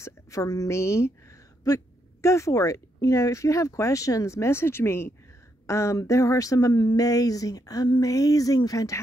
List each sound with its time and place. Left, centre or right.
0.0 s a woman's voice: left
1.6 s speech: left